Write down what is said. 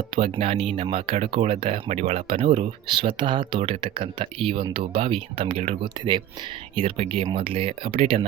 ತತ್ವಜ್ಞಾನಿ ನಮ್ಮ ಕಡಕೋಳದ ಮಡಿವಾಳಪ್ಪನವರು ಸ್ವತಃ ತೋಡಿರ್ತಕ್ಕಂಥ ಈ ಒಂದು ಬಾವಿ ತಮಗೆಲ್ಲರಿಗೂ ಗೊತ್ತಿದೆ. ಇದರ ಬಗ್ಗೆ ಮೊದಲೇ ಅಪ್ಡೇಟನ್ನು.